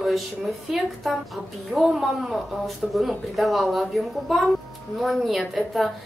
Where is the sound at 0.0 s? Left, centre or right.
Centre.